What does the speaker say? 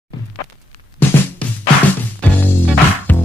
(no speech)